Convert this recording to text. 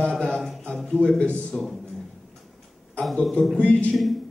A due persone, al dottor Quici